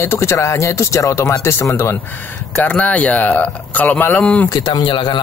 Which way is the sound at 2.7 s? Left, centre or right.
Left.